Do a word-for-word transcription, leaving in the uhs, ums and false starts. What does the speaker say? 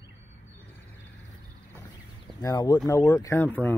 And I wouldn't know where it come from.